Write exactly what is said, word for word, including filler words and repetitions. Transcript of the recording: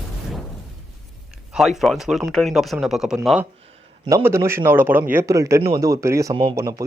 Hi friends, welcome trending topics. என்ன பார்க்க போனால், நம்ம தனுஷ் அண்ணாவோட படம் ஏப்ரல் டென் வந்து ஒரு பெரிய சம்பவம் பண்ண போகுது.